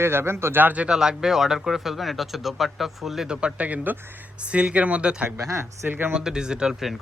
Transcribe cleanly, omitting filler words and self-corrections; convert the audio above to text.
পেয়ে যাবেন। তো যার যেটা লাগবে অর্ডার করে ফেলবেন। এটা হচ্ছে দোপাট্টা, ফুললি দোপাট্টা কিন্তু সিল্কের মধ্যে থাকবে। হ্যাঁ, সিল্কের মধ্যে ডিজিটাল প্রিন্ট।